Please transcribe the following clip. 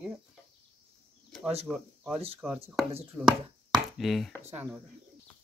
हरिस घर चाहिँ खोल्दा चाहिँ ठुलो हुन्छ। ए। सानो हो।